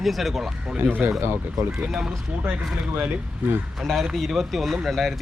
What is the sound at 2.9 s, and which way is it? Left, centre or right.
Speech, right.